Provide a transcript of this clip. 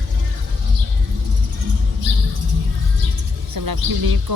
สำหรับคลิปนี้ก็